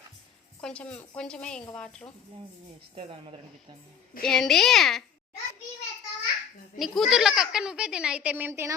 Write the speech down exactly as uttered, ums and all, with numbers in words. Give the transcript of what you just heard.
కొంచెం కొంచెమే ఇంక వాటరు. ఇస్తే దాని మాత్రం అనిపిస్తుంది. ఏంది, నీ కూతుర్లో కక్క నువ్వే తిన అయితే మేము తిన.